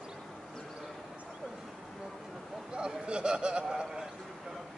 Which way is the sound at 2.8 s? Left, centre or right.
Right.